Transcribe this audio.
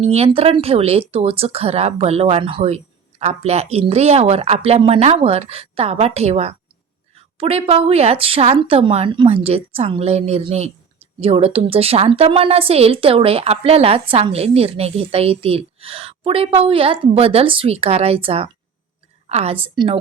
नियंत्रण ठेवले तोच खरा बलवान होय. आपल्या इंद्रियावर, आपल्या मनावर ताबा ठेवा. पुढे पाहूयात, शांत मन म्हणजेच चांगले निर्णय. जेवढं तुमचं शांत मन असेल तेवढे आपल्याला चांगले निर्णय घेता येतील. पुढे पाहूयात, बदल स्वीकारायचा. आज.